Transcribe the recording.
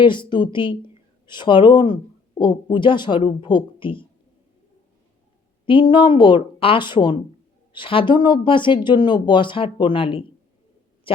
স্তুতি, স্মরণ ও পূজাস্বরূপ ভক্তি। 3 নম্বর আসন, সাধন অভ্যাসের জন্য বসার প্রণালী।